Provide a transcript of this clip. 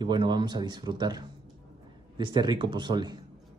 Y bueno, vamos a disfrutar de este rico pozole.